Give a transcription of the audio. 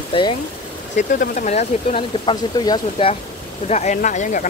Penting situ teman-teman ya, situ nanti depan situ ya sudah enak ya, nggak.